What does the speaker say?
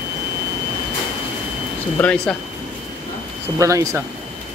Sobra na isa. Sobra na isa.